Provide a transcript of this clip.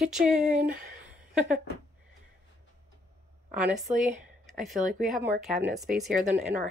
Kitchen. Honestly, I feel like we have more cabinet space here than in our